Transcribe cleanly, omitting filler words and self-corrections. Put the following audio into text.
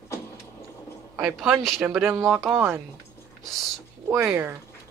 I punched him, but didn't lock on. Swear.